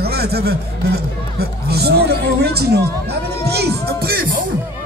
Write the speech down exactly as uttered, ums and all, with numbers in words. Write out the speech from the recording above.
Geluid hebben we, we, we, Voor de original. We hebben een brief. Een brief. Oh.